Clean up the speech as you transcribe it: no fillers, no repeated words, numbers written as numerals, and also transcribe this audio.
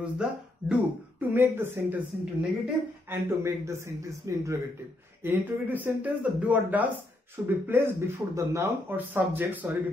Use the do to make the sentence into negative and to make the sentence into interrogative. In interrogative sentence, the do or does should be placed before the noun or subject, sorry,